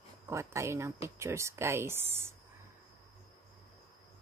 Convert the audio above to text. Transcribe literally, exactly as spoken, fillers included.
Kuha tayo ng pictures, guys.